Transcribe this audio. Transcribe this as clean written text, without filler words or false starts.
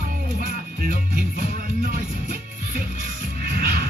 Over, looking for a nice quick fix.